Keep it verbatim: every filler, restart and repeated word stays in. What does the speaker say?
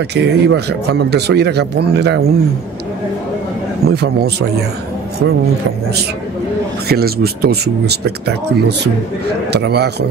Que iba, cuando empezó a ir a Japón era un muy famoso allá, fue muy famoso, porque les gustó su espectáculo, su trabajo.